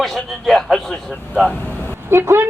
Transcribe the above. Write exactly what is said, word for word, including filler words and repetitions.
무엇이든지 할 수 있습니다. 이 불.